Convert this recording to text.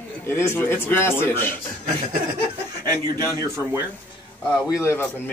It is. It's grassish. And you're down here from where? We live up in